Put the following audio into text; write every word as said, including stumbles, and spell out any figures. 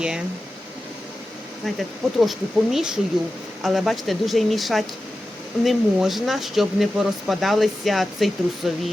Знаєте, потрошку помішую, але, бачите, дуже мішати не можна, щоб не порозпадалися цитрусові.